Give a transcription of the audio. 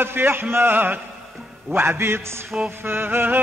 في حماك وعبيد صفوف.